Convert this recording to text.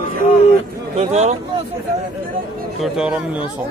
4,5? 4,5 million so'm.